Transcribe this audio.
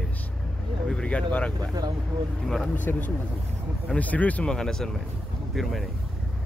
Ami obrigadu barak ba Timor. Ami servisu mak hanesan. Ami servisu mak hanesan mai. Tuirmai ne'e.